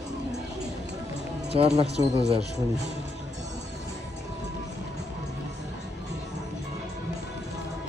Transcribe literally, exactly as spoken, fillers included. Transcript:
चार लाख चौध हजार सोनी।